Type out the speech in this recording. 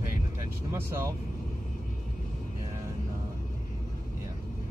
Paying attention to myself. And yeah.